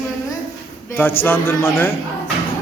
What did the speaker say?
Taçlandırmanı.